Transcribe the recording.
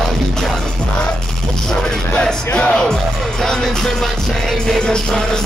You tryna fuck? Shorty, let's go. Diamonds in my chain, niggas tryna.